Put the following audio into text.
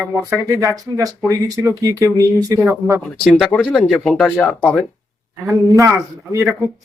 Motorcycle দিয়ে যাচ্ছিলাম, just পড়ে গিয়েছিল, কি কেউ নিয়ে নিয়েছিল এরকম ব্যাপার। চিন্তা করেছিলেন যে ফোনটা যে আর পাবেন? হ্যাঁ, না, আমি এটা খুব।